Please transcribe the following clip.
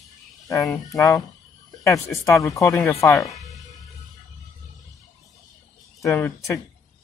And now the apps start recording the file. Then we take.